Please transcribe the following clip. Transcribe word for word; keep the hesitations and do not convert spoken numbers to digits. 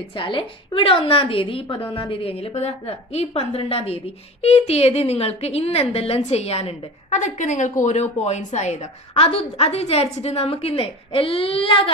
വെച്ചാൽ ഇവിടെ ഒന്നാം തീയതി, ഇപ്പൊ ഒന്നാം തീയതി കഴിഞ്ഞില്ല, ഇപ്പൊ ദാ ഈ പന്ത്രണ്ടാം തീയതി, ഈ തീയതി നിങ്ങൾക്ക് ഇന്ന് എന്തെല്ലാം ചെയ്യാനുണ്ട് അതൊക്കെ നിങ്ങൾക്ക് ഓരോ പോയിന്റ്സ് ആയതാ. അത് അത് വിചാരിച്ചിട്ട് നമുക്കിന്ന് എല്ലാ